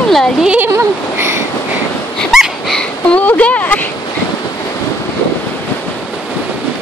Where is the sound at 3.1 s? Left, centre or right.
Left.